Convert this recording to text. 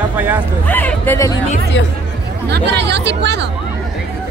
Ya fallaste. Desde el inicio. No, pero yo sí puedo.